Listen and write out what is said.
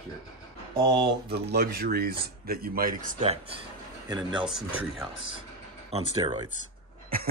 Here. All the luxuries that you might expect in a Nelson treehouse on steroids.